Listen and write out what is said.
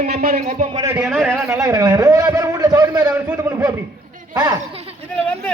உங்க அம்மா, எங்க அப்பா பொண்டாட்டி, ஏன்னா எல்லாம் நல்லா இருக்கிறாங்களா? பூரா பேர் வீட்டுல சௌரியமா இருக்காங்க, சூத்து பண்ணு போ அப்படி. இதுல வந்து.